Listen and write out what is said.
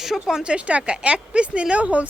150 টাকা। এক পিস নিলেও।